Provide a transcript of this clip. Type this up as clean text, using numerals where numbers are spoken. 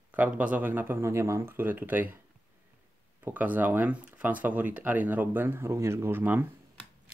Kart bazowych na pewno nie mam, które tutaj pokazałem. Fans Favorite Arjen Robben, również go już mam.